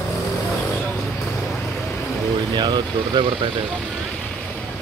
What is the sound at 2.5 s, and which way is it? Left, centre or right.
Vehicle, right.